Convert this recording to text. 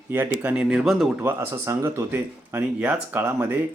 या ठिकाणी निर्बंध उठवा असं सांगत होते. आणि याच काळामध्ये.